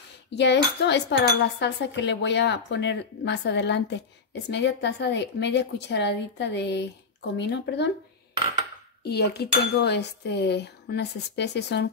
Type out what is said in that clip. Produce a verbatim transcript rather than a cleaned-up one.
Ya esto es para la salsa que le voy a poner más adelante. Es media taza de, media cucharadita de comino, perdón. Y aquí tengo este, unas especies, son.